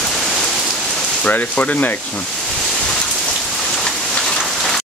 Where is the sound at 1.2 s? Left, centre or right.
Left.